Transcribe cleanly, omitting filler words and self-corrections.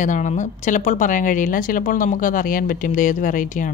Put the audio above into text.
ഏതാണെന്ന് ചിലപ്പോൾ പറയാൻ കഴിയില്ല, ചിലപ്പോൾ നമുക്കത് അറിയാൻ പറ്റും ഇത് ഏത് വെറൈറ്റിയാണ്.